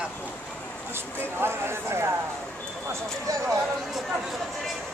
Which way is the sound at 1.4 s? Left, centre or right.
Right.